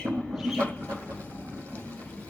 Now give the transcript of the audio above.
(no speech)